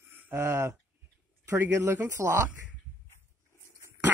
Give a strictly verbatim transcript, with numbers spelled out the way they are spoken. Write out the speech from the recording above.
Uh, pretty good looking flock.